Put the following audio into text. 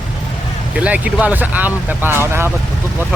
ทีแรกคิดว่ารถชะอำแต่เปล่านะครับรถ